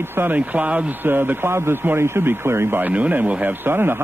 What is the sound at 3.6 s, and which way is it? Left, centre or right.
Speech, right.